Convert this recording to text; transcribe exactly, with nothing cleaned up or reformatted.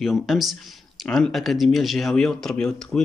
يوم أمس عن الأكاديمية الجهوية والتربية والتكوين.